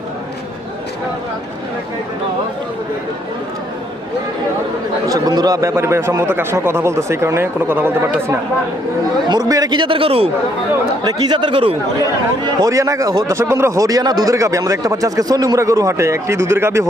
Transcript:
দর্শক বন্ধুরা, ব্যাপারী ভাই সম্ভবত কাস্টমার কথা বলতেছে, এই কারণে কোনো কথা বলতে পারতেছি না। মুরগি, এটা কি জাতের গরু? এটা কি জাতের গরু? হরিয়ানা। দর্শক বন্ধুরা, হরিয়ানা দুধের গাবি আমরা দেখতে পাচ্ছি আজকে চন্ডিমুড়া গরু হাটে একটি দুধের গাবি।